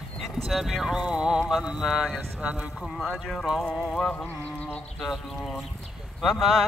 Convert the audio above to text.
اتبعوا من لا يسألكم أجرا وهم مهتدون. وما.